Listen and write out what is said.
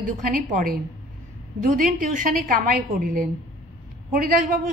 দুখানি পড়েন। দুদিন টিউশনি কামাই করিলেন। হরিদাসবাবু।